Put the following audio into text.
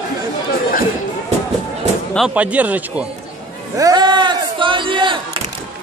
Ну, поддержечку. Эстония!